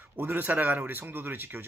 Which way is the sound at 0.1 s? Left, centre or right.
Right.